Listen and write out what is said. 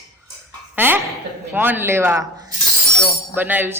હે, ફોન લેવા. જો બનાવ્યું.